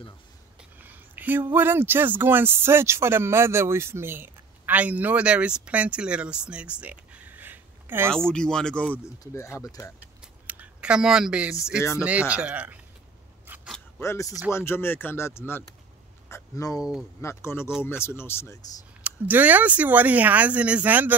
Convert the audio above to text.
You know. He wouldn't just go and search for the mother with me. I know there is plenty little snakes there. Guys, why would you want to go into their habitat? Come on, babes. It's Stay on the path. nature. Well, this is one Jamaican that's not gonna go mess with no snakes. Do you see what he has in his hand?